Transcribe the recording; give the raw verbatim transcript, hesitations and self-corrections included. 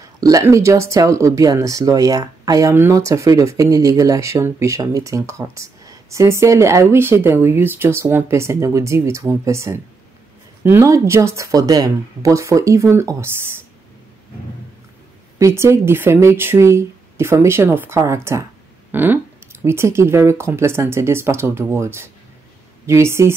Let me just tell Obi and his lawyer, I am not afraid of any legal action. We shall meet in court. Sincerely, I wish they will use just one person, they will deal with one person. Not just for them, but for even us. We take defamatory, defamation of character. Hmm? We take it very complacent in this part of the world. You see.